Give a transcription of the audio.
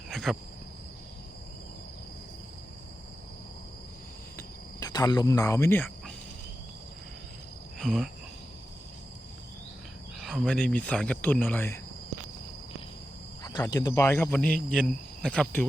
นะครับ จะทันลมหนาวไหมเนี่ย เราไม่ได้มีสารกระตุ้นอะไร อากาศเย็นสบายครับวันนี้เย็นนะครับถือ